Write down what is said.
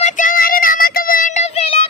മച്ചാന്മാരെ, നമുക്ക് വീണ്ടും.